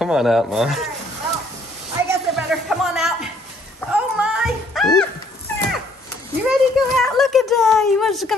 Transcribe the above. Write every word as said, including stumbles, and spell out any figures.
Come on out, Mom. All right, well, I guess I better come on out. Oh my. Ah, ah. You ready to go out? Look at that. He wants to come.